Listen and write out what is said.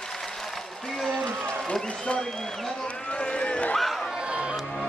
Field. We'll be starting the medal.